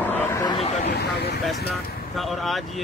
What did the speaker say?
खोलने का जो था वो फैसला था और आज ये।